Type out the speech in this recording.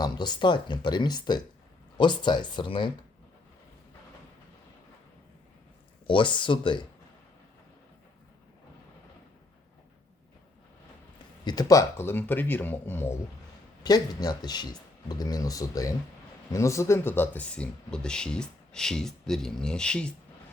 Нам достатньо перемістити ось цей сірник ось сюди. І тепер, коли ми перевіримо умову, 5 відняти 6 буде мінус 1, мінус 1 додати 7 буде 6, 6 дорівнює 6.